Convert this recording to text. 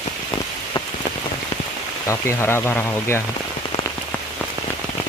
काफ़ी हरा भरा हो गया है।